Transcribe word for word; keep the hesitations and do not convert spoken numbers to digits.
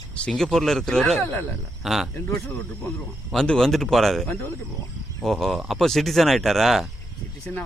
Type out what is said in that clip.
சிங்கப்பூரில் இருக்கிறவர். இல்லை இல்லை இல்லை இல்லை. ஆ. ரெண்டு வருஷம் ஒரு ட்ரிப் வந்துடுவான். வந்து வந்துட்டு போகிறாரு. வந்து வந்துட்டு போவான். ஓஹோ, அப்போ சிட்டிசன் ஆயிட்டாரா? சிட்டிசன்.